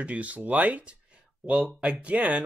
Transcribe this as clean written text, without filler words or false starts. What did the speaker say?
Introduce light. Well, again,